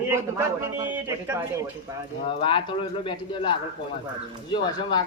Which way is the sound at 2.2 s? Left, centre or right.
Centre.